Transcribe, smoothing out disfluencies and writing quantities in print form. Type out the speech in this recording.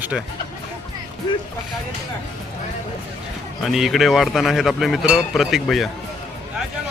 आहे. आणि इकडे वाढताना आहेत आपले मित्र प्रतीक भैया.